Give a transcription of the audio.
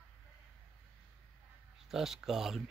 Sta calmi.